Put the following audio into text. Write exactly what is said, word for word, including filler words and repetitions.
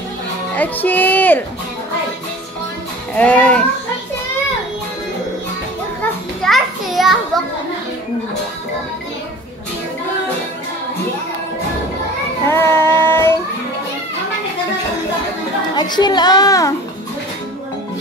Achil. Ay. Hi. Achil ah.